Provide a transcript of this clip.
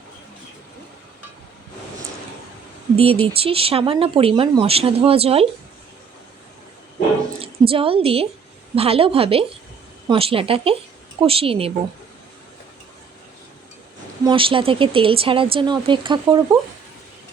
দিয়ে দিচ্ছি সামান্য পরিমাণ মশলা ধোয়া জল। জল দিয়ে ভালোভাবে মশলাটাকে কষিয়ে নেব। মশলা থেকে তেল ছাড়ার জন্য অপেক্ষা করব।